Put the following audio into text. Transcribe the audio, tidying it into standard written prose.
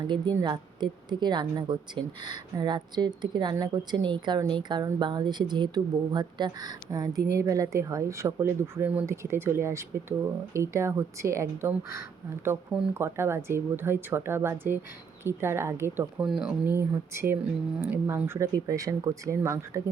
আগের দিন রাত্রের থেকে রান্না করছেন। রাত্রের থেকে রান্না করছেন এই কারণেই, কারণ বাংলাদেশে যেহেতু বৌভাতটা দিনের বেলাতে হয়, সকলে দুপুরের মধ্যে খেতে চলে আসবে। তো এইটা হচ্ছে একদম তখন কটা বাজে, বোধহয় 6টা বাজে কি তার আগে, তখন উনি হচ্ছে মাংসটা প্রিপারেশান করছিলেন। মাংসটা।